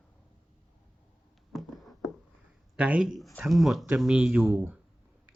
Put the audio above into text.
ไกด์ทั้งหมดจะมีอยู่